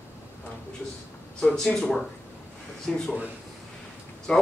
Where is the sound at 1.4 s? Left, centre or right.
Centre.